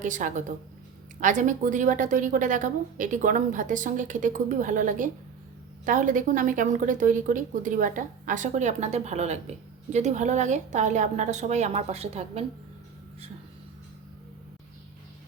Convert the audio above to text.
স্বাগত। আজ আমি কুদরি বাটা তৈরি করে দেখাবো। এটি গরম ভাতের সঙ্গে খেতে খুবই ভালো লাগে। তাহলে দেখুন আমি কেমন করে তৈরি করি কুদরি বাটা। আশা করি আপনাদের ভালো লাগবে। যদি ভালো লাগে তাহলে আপনারা সবাই আমার পাশে থাকবেন।